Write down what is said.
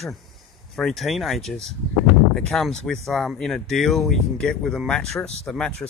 Three teenagers. It comes with in a deal you can get with a mattress. The mattress.